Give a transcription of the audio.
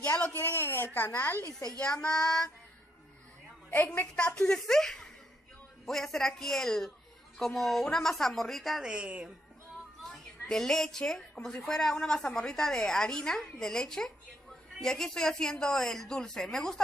Ya lo tienen en el canal y se llama Ekmek Tatlısı. Voy a hacer aquí como una mazamorrita de leche, como si fuera una mazamorrita de harina de leche. Y aquí estoy haciendo el dulce. Me gusta.